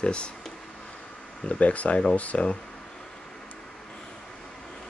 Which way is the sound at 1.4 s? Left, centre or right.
Left.